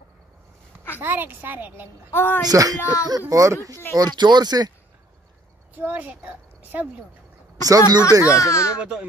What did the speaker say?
सारे के सारे लेंगा। और चोर से? चोर से तो सब लूट। सब लूटेगा। अच्छा, मुझे बताओ।